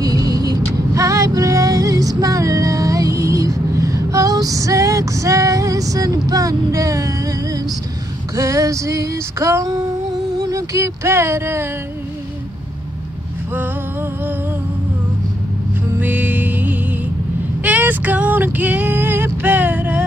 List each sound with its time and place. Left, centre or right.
0.0 s vehicle: right
8.4 s female singing: right
16.0 s music: right
17.6 s female singing: right